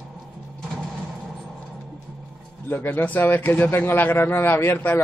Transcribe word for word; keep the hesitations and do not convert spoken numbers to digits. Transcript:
Lo que no sabes es que yo tengo la granada abierta en la